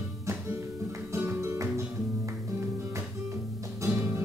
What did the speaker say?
(no speech)